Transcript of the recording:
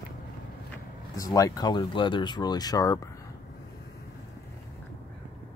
This light colored leather is really sharp.